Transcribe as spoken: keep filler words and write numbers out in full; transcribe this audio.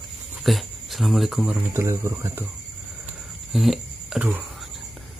Oke, assalamualaikum warahmatullahi wabarakatuh. Ini aduh.